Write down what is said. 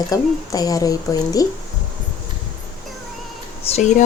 తయారైపోయింది.